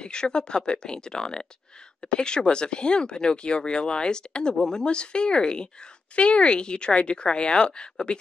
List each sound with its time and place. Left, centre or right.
0.0 s speech: left